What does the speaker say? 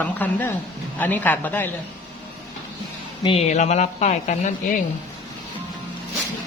ำคัญเด้ออันนี้ขาดมาได้เลย นี่เรามารับป้ายกันนั่นเอง